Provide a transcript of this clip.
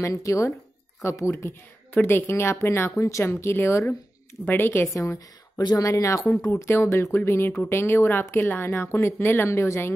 की और कपूर की। फिर देखेंगे आपके नाखून चमकीले और बड़े कैसे होंगे। और जो हमारे नाखून टूटते हैं वो बिल्कुल भी नहीं टूटेंगे और आपके नाखून इतने लंबे हो जाएंगे।